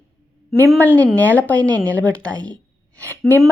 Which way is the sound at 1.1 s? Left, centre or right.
Centre.